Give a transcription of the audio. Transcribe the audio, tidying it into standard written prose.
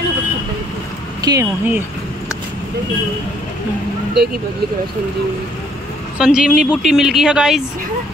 के हो ये? देखी बदली करा संजीवनी। संजीवनी बूटी मिल गई है गाइस।